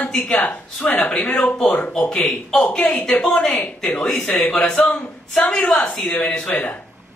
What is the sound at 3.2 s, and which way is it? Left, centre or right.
A woman's voice, centre.